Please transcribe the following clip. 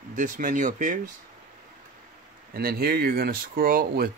This menu appears, and then here you're going to scroll with